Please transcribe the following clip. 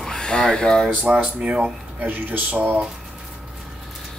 Alright guys, last meal, as you just saw.